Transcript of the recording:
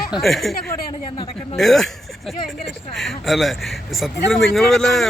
അതിന്റെ കൂടെയാണ് ഞാൻ നടക്കുന്നത്. എനിക്ക് ഭയങ്കര ഇഷ്ടമാണ്. അല്ലേ? സത്യത്തിൽ നിങ്ങൾ വല്ല